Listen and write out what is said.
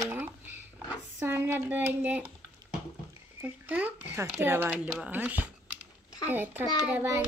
Sonra böyle burada Tahterevalli var. Evet, tahterevalli.